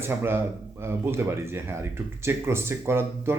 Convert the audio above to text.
আমরা বলতে পারি যে হ্যাঁ, আর একটু ক্রস চেক করা দরকার।